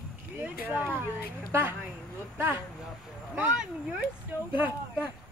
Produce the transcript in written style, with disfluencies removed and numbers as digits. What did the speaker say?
Goodbye. Bye. Bye. Mom, you're so far. Bye.